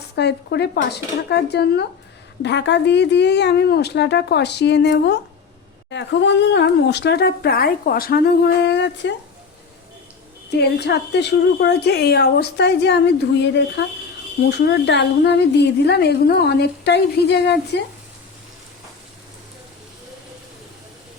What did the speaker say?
Subscribe করে পাশে থাকার জন্য। ঢাকা দিয়ে দিয়েই আমি মশলাটা কষিয়ে নেব। দেখো বন্ধুরা, মশলাটা প্রায় কষানো হয়ে গেছে, তেল ছাড়তে শুরু করেছে। এই অবস্থায় যে আমি ধুয়ে রেখা মুসুরের ডালগুলো আমি দিয়ে দিলাম, এগুলো অনেকটাই ভিজে গেছে।